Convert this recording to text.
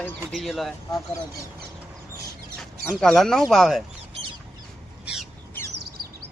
ફૂટી ગયેલો હે. હા, કરો છો. અને કલર નો શું ભાવ હે?